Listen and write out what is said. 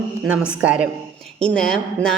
നമസ്കാരം. ഇന്ന്